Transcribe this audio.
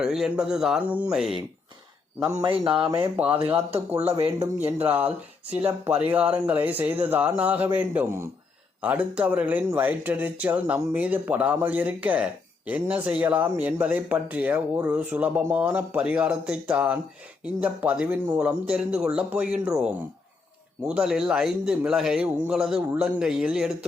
என்பதுதான் உண்மை. நம்மை நாமே பாதுகாத்து கொள்ள வேண்டும் என்றால் சில பரிகாரங்களை செய்துதான் ஆக வேண்டும். அடுத்தவர்களின் வயிற்றெரிச்சல் நம் மீது படாமல் இருக்க என்ன செய்யலாம் என்பதை பற்றிய ஒரு சுலபமான பரிகாரத்தை தான் இந்த பதிவின் மூலம் தெரிந்து கொள்ளப் போகின்றோம். முதலில் 5 மிளகை உங்களது உள்ளங்கையில் எடுத்து